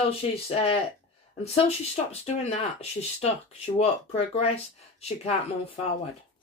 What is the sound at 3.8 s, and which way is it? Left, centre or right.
Speech, left.